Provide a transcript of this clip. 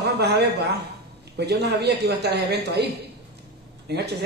Juan, vas a ver, va. Pues yo no sabía que iba a estar ese evento ahí, en HC.